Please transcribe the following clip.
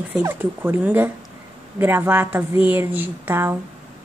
Feito que o Coringa. Gravata verde e tal.